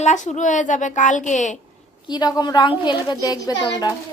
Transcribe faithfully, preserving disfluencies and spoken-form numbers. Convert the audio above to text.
খেলা শুরু হয়ে যাবে কালকে, কি রকম রং খেলবে দেখবে তোমরা।